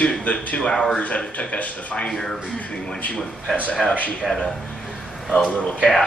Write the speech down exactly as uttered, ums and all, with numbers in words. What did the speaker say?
The two hours that it took us to find her between when she went past the house, she had a, a little calf.